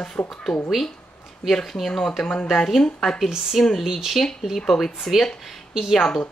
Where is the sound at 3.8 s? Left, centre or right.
Centre.